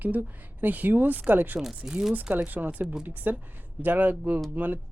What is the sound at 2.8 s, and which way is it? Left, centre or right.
Speech, right.